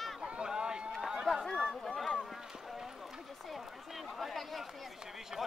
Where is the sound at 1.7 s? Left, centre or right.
Centre.